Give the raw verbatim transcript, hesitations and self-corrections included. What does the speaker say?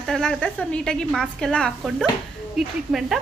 ಥರ ಎಲ್ಲ ಆಗುತ್ತೆ. ಸೊ ನೀಟಾಗಿ ಮಾಸ್ಕ್ ಎಲ್ಲ ಹಾಕ್ಕೊಂಡು ಈ ಟ್ರೀಟ್ಮೆಂಟ.